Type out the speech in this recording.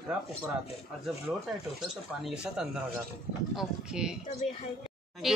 ऊपर आते हैं और जब लो टाइड होता है तो पानी के साथ अंदर हो जाते हैं। ओके।